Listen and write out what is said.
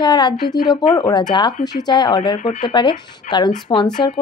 আর আদৃতির ওপর, ওরা যা খুশি চায় অর্ডার করতে পারে, কারণ স্পন্সর।